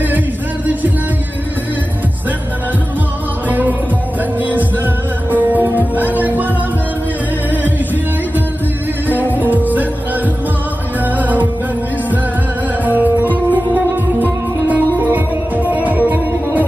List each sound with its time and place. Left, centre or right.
3.4 s music: right
7.5 s music: right
9.0 s music: right
11.1 s music: right
12.8 s music: right